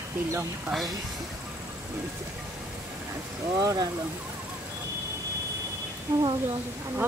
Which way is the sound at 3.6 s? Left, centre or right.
Right.